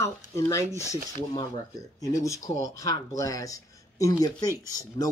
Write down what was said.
Out in 96 with my record, and it was called Hot Blast In Your Face. No.